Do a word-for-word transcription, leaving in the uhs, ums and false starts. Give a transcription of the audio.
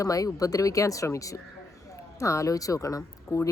ഉപദ്രവിക്കാൻ ശ്രമിച്ചു. ആലോചിച്ച് നോക്കണം.